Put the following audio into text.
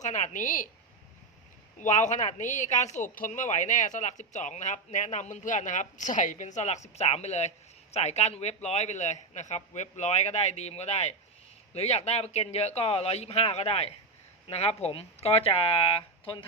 ขนาดนี้ วาล์วขนาดนี้การสูบทนไม่ไหวแน่สลัก 12 นะครับ แนะนำเพื่อนๆนะครับ ใส่เป็นสลัก 13 ไปเลย ใส่ก้านเวฟ100ไปเลยนะครับ เวฟ100ก็ได้ดีมก็ได้ หรืออยากได้ประเก็นเยอะก็ 125 ก็ได้ นะครับผมก็จะทน